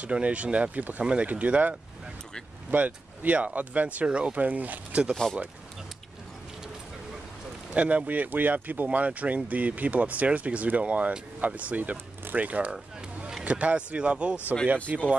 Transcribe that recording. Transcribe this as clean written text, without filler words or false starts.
A donation to have people come in, they can do that. Okay. But yeah, the vents here are open to the public. And then we have people monitoring the people upstairs because we don't want, obviously, to break our capacity level. So we have people.